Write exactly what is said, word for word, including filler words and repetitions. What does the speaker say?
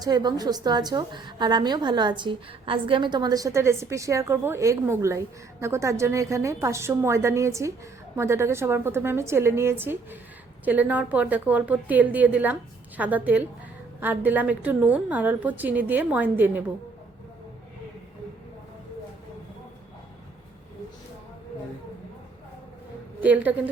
এবং সুস্থ আছো, আর আমিও ভালো আছি। আজকে আমি তোমাদের সাথে রেসিপি শেয়ার করব এগ মোগলাই। দেখো, তার জন্য এখানে পাঁচশো ময়দা নিয়েছি। ময়দাটাকে সবার প্রথমে আমি চেলে নিয়েছি। চেলে নেওয়ার পর দেখো অল্প তেল দিয়ে দিলাম, সাদা তেল, আর দিলাম একটু নুন আর অল্প চিনি দিয়ে ময়ন দিয়ে নেব। তেলটা কিন্তু